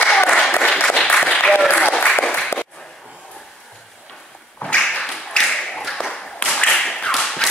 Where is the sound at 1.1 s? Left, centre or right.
Centre.